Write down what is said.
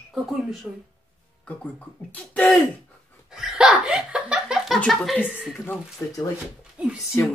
Какой мешай? Какой Китель! Ну что, подписывайтесь на канал, ставьте лайки. И всем.